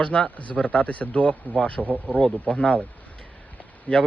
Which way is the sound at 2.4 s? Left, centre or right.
Left.